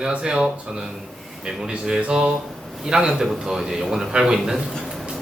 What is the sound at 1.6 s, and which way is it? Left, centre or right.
Speech, centre.